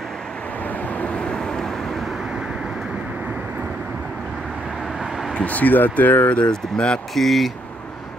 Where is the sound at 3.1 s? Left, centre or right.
Right.